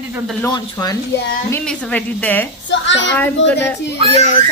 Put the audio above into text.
On the launch one. Yeah. Mimi's already there. So I have to go there too. Yeah.